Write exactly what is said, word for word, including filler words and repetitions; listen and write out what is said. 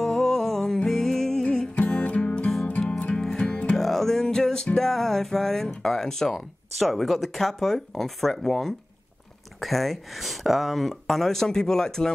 Me. Darling, just dive right in. All right, and so on. So we've got the capo on fret one. Okay. Um, I know some people like to learn